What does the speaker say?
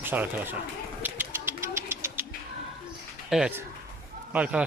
Arkadaşlar. Evet. Arkadaşlar.